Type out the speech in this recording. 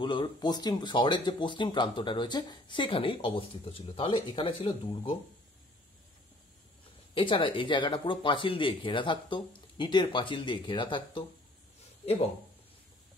পশ্চিম শহরের যে পশ্চিম প্রান্তটা রয়েছে সেখানেই অবস্থিত ছিল। তাহলে এখানে ছিল দুর্গ। এছাড়া এই জায়গাটা পুরো পাঁচিল দিয়ে ঘেরা থাকতো, ইটের পাঁচিল দিয়ে ঘেরা থাকতো এবং